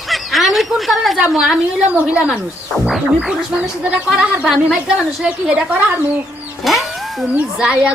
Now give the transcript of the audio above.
আমি কোন কারণে যাবো? আমি হইলো মহিলা মানুষ, তুমি পুরুষ মানুষ যেটা করা হারবা, আমি মাইকা মানুষ হয়ে কি এটা করা হারমু? হ্যাঁ, তুমি যাইয়া।